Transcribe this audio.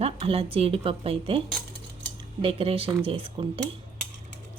అలా జీడిపప్పు అయితే డెకరేషన్ చేసుకుంటే.